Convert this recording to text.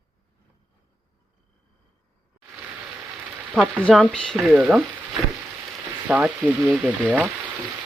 Patlıcan pişiriyorum. Saat 7'ye geliyor.